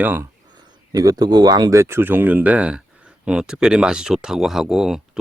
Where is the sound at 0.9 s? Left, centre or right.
Right.